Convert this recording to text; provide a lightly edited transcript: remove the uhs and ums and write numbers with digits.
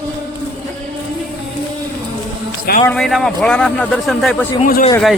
શ્રાવણ મહિનામાં ભોળાનાથના દર્શન થાય પછી શું જોઈએ ગાઈસ?